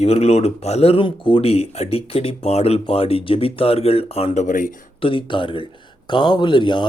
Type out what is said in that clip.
இவர்களோடு பலரும் கூடி அடிக்கடி பாடல் பாடி ஜெபித்தார்கள், ஆண்டவரை துதித்தார்கள். காவலர்.